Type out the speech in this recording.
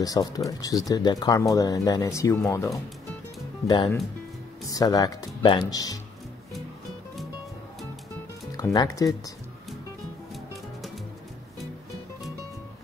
The software. Choose the car model and then ECU model. Then select bench. Connect it.